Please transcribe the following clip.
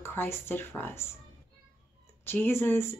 Christ did for us. Jesus